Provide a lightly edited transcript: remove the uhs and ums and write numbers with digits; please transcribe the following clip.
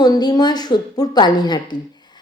মন্দিরময় Sodepur Panihati.